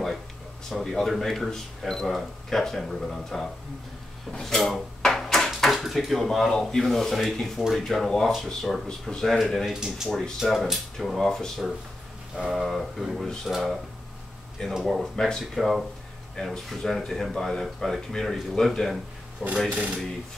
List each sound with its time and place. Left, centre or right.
0.7 s speech: centre
4.3 s drawer open or close: centre
5.5 s speech: centre
9.7 s speech: centre
12.4 s speech: centre
15.0 s speech: centre
15.5 s speech: centre
19.4 s speech: right